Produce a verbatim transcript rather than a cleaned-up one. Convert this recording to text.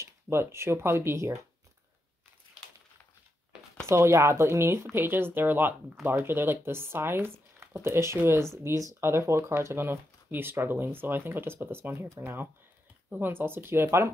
But she'll probably be here. So yeah, the Mimifa pages, they're a lot larger. They're like this size. But the issue is these other photo cards are gonna be struggling. So I think I'll just put this one here for now. This one's also cute. I bought them.